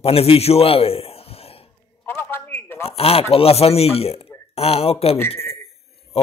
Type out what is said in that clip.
Panificiu havi? Con la famiglia. Ah, con la famiglia. Ah, ho capito. Sì, sì, sì.